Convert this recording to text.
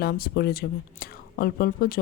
Lumps পড়ে যাবে। অল্প অল্প।